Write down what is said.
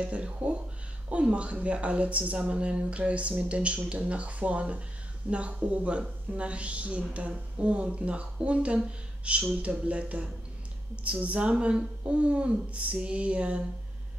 Hoch und machen wir alle zusammen einen Kreis mit den Schultern nach vorne, nach oben, nach hinten und nach unten. Schulterblätter zusammen und ziehen.